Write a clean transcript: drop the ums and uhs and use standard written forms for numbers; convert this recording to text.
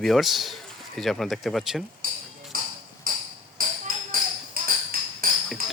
Viewers, এই যে আপনারা দেখতে পাচ্ছেন।